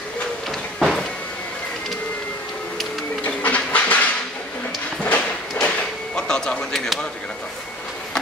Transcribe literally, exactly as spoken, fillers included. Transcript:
我投十分钟就看到一个人投。